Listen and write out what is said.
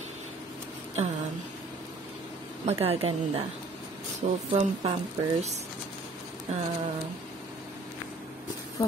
Magaganda. So, from Pampers, from